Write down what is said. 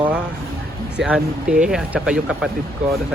Si auntie at saka yung kapatid ko.